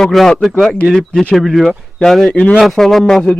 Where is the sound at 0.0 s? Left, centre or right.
Centre.